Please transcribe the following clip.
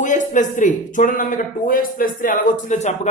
2x plus 3 చూడండి అమ్మ, ఇక్కడ 2x plus 3 ఎలాగొచ్చిందో చెప్పగలరా?